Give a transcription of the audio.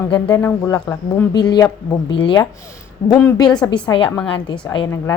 Ang ganda ng bulaklak. Bumbilya, bumbilya. Bumbil sa Bisaya, mga auntie. So, ayan,